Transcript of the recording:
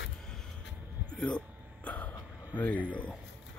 Yep. There you go.